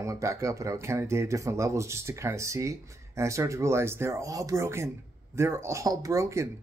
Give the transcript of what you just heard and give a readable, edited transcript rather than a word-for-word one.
I went back up and I kind of did different levels just to kind of see. And I started to realize they're all broken. They're all broken.